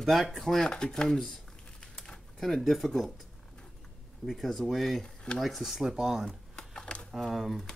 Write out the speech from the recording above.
The back clamp becomes kind of difficult because the way it likes to slip on.